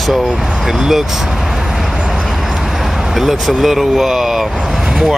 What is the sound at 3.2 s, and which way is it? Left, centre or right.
Speech, centre.